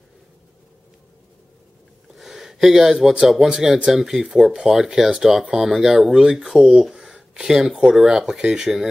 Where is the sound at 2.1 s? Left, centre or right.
Centre.